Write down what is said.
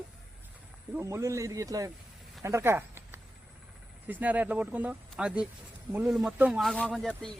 ఇగో ముళ్ళుల్ని ఇది ఇట్లా ఎండ్రకా చూసినారా ఎట్లా పట్టుకుందో, అది ముళ్ళులు మొత్తం ఆగమాగం చేస్తాయి.